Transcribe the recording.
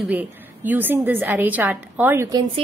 Way using this array chart, or you can say